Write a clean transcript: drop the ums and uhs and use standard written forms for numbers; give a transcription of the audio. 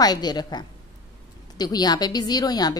5 दे रखा है। तो देखो यहाँ पे भी 0, यहाँ पे।